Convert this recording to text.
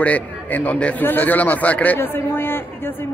En donde sucedió la masacre. Yo soy muy.